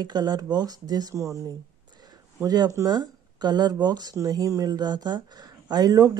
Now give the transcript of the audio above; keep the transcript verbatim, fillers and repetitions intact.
Colour box this morning. मुझे अपना colour box नहीं मिल रहा था। I looked.